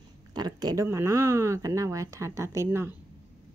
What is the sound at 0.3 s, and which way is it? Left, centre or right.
A woman's voice, centre.